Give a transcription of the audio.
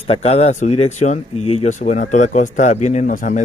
Destacada su dirección y ellos, bueno, a toda costa vienen, nos